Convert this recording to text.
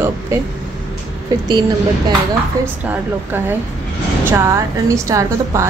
Top पे, फिर 3 number पे आएगा, फिर स्टार लोग का है 4, नहीं स्टार का तो 5।